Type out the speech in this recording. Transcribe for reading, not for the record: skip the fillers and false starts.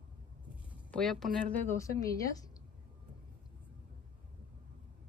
Voy a poner de dos semillas.